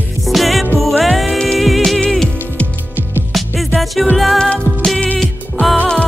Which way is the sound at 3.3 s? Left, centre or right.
Centre.